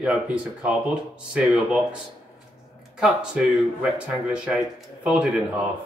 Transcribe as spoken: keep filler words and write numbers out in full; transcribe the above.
You have a piece of cardboard, cereal box, cut to rectangular shape, folded in half.